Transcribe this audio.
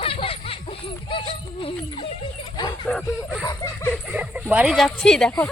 বাড়ি যাচ্ছি, দেখো।